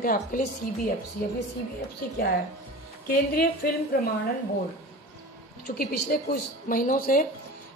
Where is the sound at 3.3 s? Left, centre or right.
Left.